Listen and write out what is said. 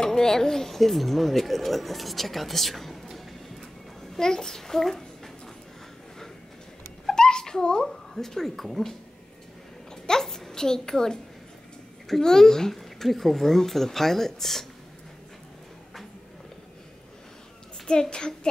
Room. Let's check out this room. That's cool. That's cool. That's pretty cool. That's pretty cool. Pretty cool room. Pretty cool room for the pilots. Still tucked.